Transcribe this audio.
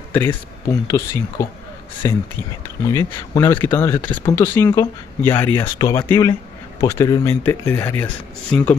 3.5 centímetros. Muy bien, una vez quitándole ese 3.5 ya harías tu abatible. Posteriormente le dejarías 5